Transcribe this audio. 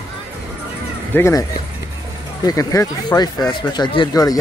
Digging it. Yeah, compared to FrightFest, which I did go to